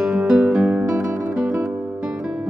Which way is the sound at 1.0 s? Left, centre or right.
Right.